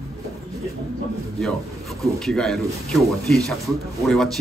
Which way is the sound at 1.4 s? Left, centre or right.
Centre.